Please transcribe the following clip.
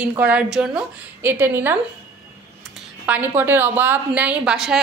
করার জন্য এটা নিলাম। পানিপটের অভাব নাই বাসায়।